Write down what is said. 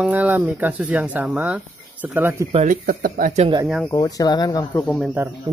Mengalami kasus yang sama, setelah dibalik tetap aja nggak nyangkut, silahkan Kang Bro komentar.